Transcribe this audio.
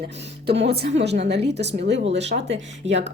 Тому це можна на літо сміливо лишати як.